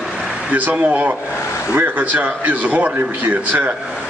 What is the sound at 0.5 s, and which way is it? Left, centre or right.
Speech, right.